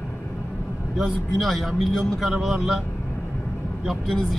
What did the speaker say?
Yazık günah ya. Milyonluk arabalarla yaptığınız iş.